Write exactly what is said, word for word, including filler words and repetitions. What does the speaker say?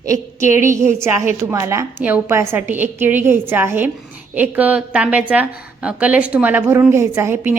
एक केळी घ्यायची आहे तुम्हाला या उपायासाठी, एक केळी घ्यायचं आहे. एक तांब्याचा कलश तुम्हाला भरून घ्यायचा आहे पिण्या.